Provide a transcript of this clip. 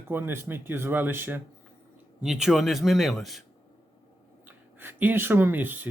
Незаконне сміттєзвалище. Нічого не змінилось. В іншому місці.